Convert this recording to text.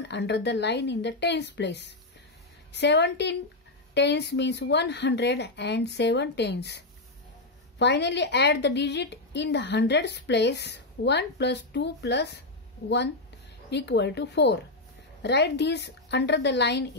Under the line in the tens place. 17 tens means 107 tens. Finally, add the digit in the hundreds place. 1 plus 2 plus 1 equal to 4. Write this under the line.